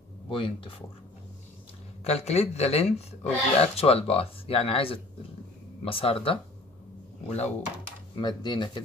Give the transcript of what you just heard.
0.4. Calculate the length of the actual path، يعني عايز المسار ده، ولو مدينا كده.